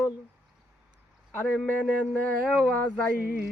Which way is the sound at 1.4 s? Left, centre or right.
Centre.